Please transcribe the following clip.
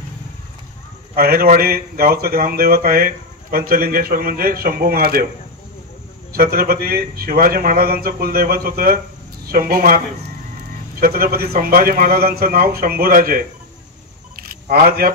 आहेरवाडी गावचं ग्रामदैवत आहे पंचलिंगेश्वर म्हणजे शंभू महादेव. छत्रपती शिवाजी महाराजांचं कुलदैवत होतं शंभू महादेव. छत्रपती संभाजी महाराजांचं नाव शंभूराजे. आज या.